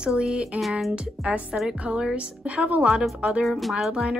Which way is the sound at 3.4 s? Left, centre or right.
Centre.